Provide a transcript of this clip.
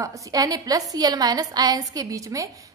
Na plus Cl minus ions के बीच में।